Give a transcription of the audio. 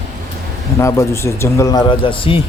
અને આ બાજુ છે જંગલના રાજા સિંહ.